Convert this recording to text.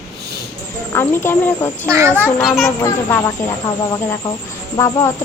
আমি ক্যামেরা করছি, ও সোনা আমরা বলছে বাবাকে দেখাও, বাবাকে দেখাও। বাবা অত।